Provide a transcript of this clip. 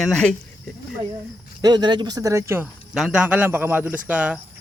Nay. Ano ba yun? Eh, diretso basta diretso. Dahan-dahan ka lang, baka madulas ka.